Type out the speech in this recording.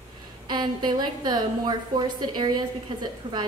And they like the more forested areas because it provides